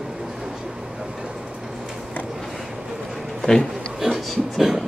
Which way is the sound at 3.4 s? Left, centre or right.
Centre.